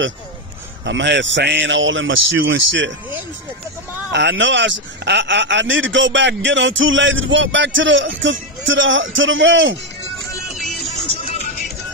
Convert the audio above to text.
I'm gonna have sand all in my shoe and shit. Yeah, you should have took them off. I know I need to go back and get on. Too lazy to walk back to the room.